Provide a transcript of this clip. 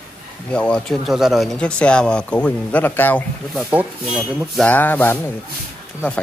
Hiệu chuyên cho ra đời những chiếc xe mà cấu hình rất là cao, rất là tốt, nhưng mà cái mức giá bán thì chúng ta phải.